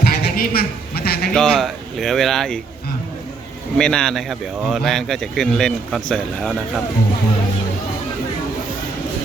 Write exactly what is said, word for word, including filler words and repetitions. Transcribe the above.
ถ่ายทางนี้มา มาถ่ายทางนี้ ก็ มา เหลือเวลาอีก อ่ะ ไม่นานนะครับ เดี๋ยวแลนก็จะขึ้นเล่นคอนเสิร์ตแล้วนะครับ โอ้โห